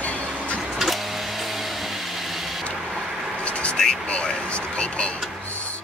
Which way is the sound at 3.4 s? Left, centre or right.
Left.